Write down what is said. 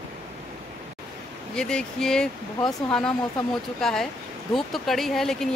ये देखिए बहुत सुहाना मौसम हो चुका है। धूप तो कड़ी है लेकिन।